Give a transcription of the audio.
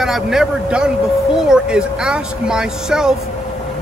That I've never done before is ask myself,